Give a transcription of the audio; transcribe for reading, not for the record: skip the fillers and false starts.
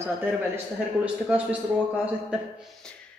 Saa terveellistä, herkullista kasvisruokaa sitten.